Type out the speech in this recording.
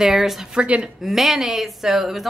There's freaking mayonnaise. So it was